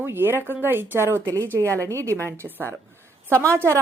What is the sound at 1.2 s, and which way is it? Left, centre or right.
Speech, right.